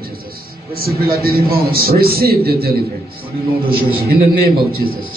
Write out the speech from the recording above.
Jesus. Recevez la délivrance. Receive the deliverance. Dans le nom de Jésus. In the name of Jesus.